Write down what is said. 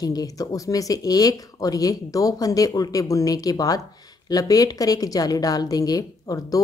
तो उसमें से एक और ये दो फंदे उल्टे बुनने के बाद लपेट कर एक जाली डाल देंगे और दो।